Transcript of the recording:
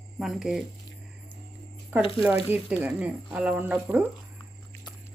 మనకి కడుపులో అజీర్తి కానీ అలా ఉన్నప్పుడు.